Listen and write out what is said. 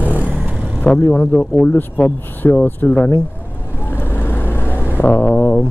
Probably one of the oldest pubs here still running.